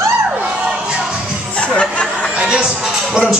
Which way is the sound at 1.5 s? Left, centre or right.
Left.